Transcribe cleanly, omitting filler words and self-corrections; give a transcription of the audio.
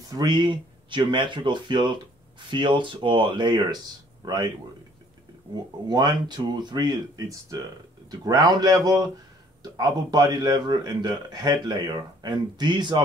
Three geometrical fields or layers, right? 1, 2, 3, it's the ground level, the upper body level, and the head layer. And these are